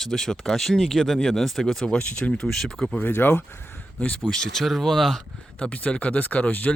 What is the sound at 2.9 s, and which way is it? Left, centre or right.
Speech, left.